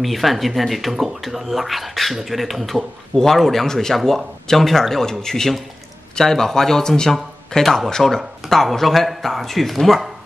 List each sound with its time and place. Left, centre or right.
0.0 s speech: centre